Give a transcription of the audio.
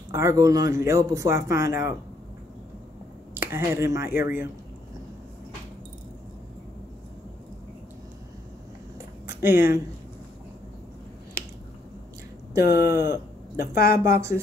Argolaundry. That was before I found out I had it in my area. And the 5 boxes